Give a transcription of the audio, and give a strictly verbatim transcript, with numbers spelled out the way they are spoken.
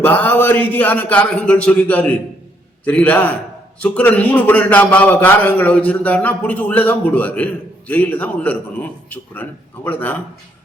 பாவ ரீதியான காரகங்கள் சொல்லியிருக்காரு, சரிங்களா? சுக்கிரன் மூணு பன்னிரெண்டாம் பாவ காரகங்களை வச்சிருந்தாருன்னா பிடிச்சி உள்ளதான் போடுவாரு, ஜெயில தான் உள்ள இருக்கணும் சுக்கிரன், அவ்வளவுதான்.